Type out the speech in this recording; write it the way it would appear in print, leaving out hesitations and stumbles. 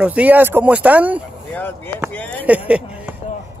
Buenos días, ¿cómo están? Buenos días, bien, bien.